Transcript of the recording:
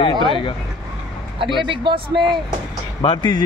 रहेगा। अगले big boss में भारती जी।